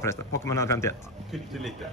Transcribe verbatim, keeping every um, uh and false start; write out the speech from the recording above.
Förresten. Pokémon hundrafemtioett. Pyttelite.